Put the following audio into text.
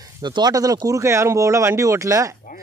இந்த தோட்டத்தில் குறுக்க யாரும் போகல, வண்டி ஓட்டல.